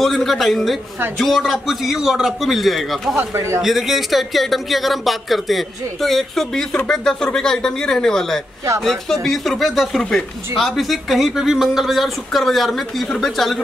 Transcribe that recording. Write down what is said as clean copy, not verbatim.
2 दिन का टाइम दें, जो ऑर्डर आपको चाहिए वो ऑर्डर आपको मिल जाएगा। बहुत बढ़िया। ये देखिए इस टाइप की आइटम की अगर हम बात करते हैं तो 120 रुपए 10 रुपए का आइटम ये रहने वाला है। 120 रुपए 10 रुपए। आप इसे कहीं पे भी मंगल बाजार, शुक्र बाजार में 30 रुपए 40।